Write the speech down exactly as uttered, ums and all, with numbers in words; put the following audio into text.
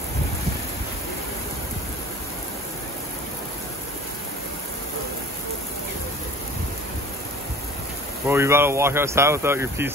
Bro, you about to walk outside without your P C?